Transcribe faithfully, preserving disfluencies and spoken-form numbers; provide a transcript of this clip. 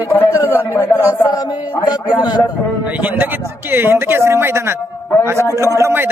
तरच आम्ही, नाहीतर असं आम्ही जातच नाही आता. हिंद के- हिंद केसरी मैदानात असं कुठलं कुठलं मैदान?